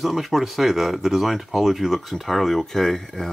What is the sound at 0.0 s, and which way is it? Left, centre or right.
Speech, centre.